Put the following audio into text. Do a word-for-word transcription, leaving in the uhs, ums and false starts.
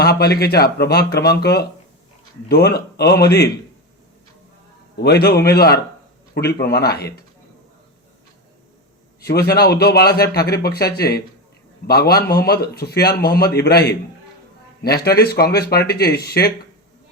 महापालिकेच्या प्रभाग क्रमांक दोन अ मधील वैध उमेदवार पुढील प्रमाणे आहेत. शिवसेना उद्धव बाळासाहेब ठाकरे पक्षाचे बागवान मोहम्मद सुफियान मोहम्मद इब्राहिम, नॅशनलिस्ट काँग्रेस पार्टीचे शेख.